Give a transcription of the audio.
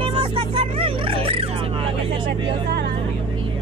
Se perdió Sara.